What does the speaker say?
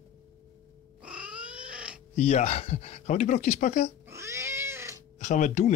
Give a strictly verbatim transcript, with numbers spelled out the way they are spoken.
Ja, gaan we die brokjes pakken? Dat gaan we doen.